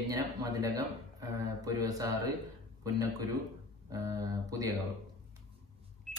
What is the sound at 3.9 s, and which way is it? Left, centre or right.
Speech, centre.